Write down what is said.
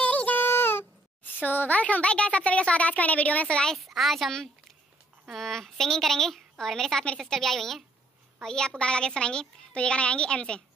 So welcome back guys, आप सभी का स्वागत है आज के नए वीडियो में। सो गाइस आज हम सिंगिंग करेंगे और मेरे साथ मेरी सिस्टर भी आई हुई हैं और ये आपको गाना गा के सुनाएंगी। तो ये गाना गाएंगी एम से।